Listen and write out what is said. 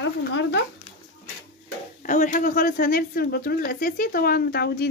نعرفه النهارده. أول حاجة خالص هنرسم الباترون الأساسي، طبعا متعودين.